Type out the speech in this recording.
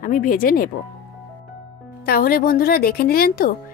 আমি ভেজে নেব। তাহলে বন্ধুরা দেখে নিলেন তো।